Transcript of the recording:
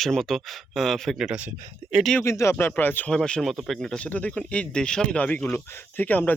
মতো প্রেগনেন্ট আছে। এটিও কিন্তু আপনার প্রায় 6 মাসের মতো প্রেগনেন্ট আছে। তো দেখুন, এই দেশাল গাভীগুলো থেকে আমরা।